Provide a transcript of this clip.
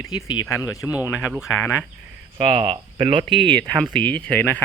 ที่ 4,000 กว่าชั่วโมงนะครับ ลูกค้านะ ก็เป็นรถที่ทำสีเฉยๆนะครับ